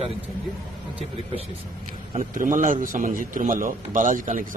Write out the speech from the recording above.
పరిష్కరించండి అని చెప్పి రిక్వెస్ట్ చేశాం. మన తిరుమల నగర్కి సంబంధించి తిరుమలలో బాలాజీ కాలనీకి.